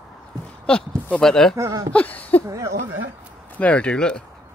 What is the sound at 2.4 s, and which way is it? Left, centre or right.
Speech, right.